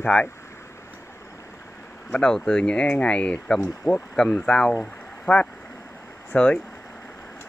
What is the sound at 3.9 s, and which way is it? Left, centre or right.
Speech, left.